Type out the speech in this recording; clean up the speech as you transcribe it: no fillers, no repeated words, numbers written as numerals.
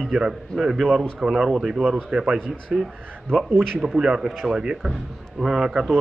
Лидера белорусского народа и белорусской оппозиции, два очень популярных человека, которые